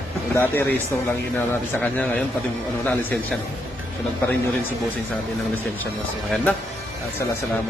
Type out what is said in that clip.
So, dati rehistro lang yun natin sa kanya, ngayon pati ano na, lisensya, no? So nagpa-renew rin si Bossing sa atin ng lisensya, no? So ayan na. At salamat.